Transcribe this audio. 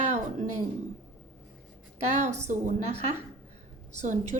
91 90 นะคะ ส่วนชุด